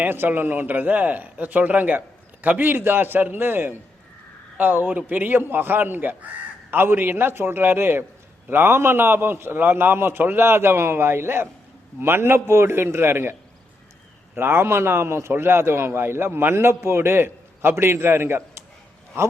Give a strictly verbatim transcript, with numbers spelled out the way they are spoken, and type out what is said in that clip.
ஏன் சொல்லணுன்றத சொல்கிறாங்க. கபீர்தாசர்னு ஒரு பெரிய மகான்ங்க. அவர் என்ன சொல்கிறாரு, ராமநாமம் நாமம் சொல்லாதவன் வாயில் மண்ணை போடுன்றாருங்க. ராமநாமம் சொல்லாதவன் வாயில் மண்ணை போடு அப்படின்றாருங்க.